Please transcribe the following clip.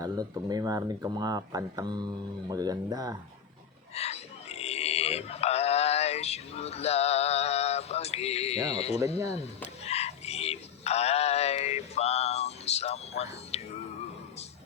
Lalo na't pag may marinig kang mga kantang magaganda. If I should love again. Yan, katulad niyan. If I found someone new.